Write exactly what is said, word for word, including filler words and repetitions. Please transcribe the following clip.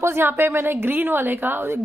Suppose यहाँ पे मैंने ग्रीन वाले का।